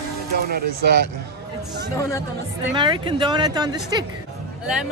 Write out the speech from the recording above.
What donut is that? It's donut on a stick. American donut on the stick. Lemon.